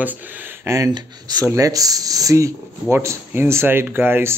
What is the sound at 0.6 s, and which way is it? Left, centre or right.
Speech, right.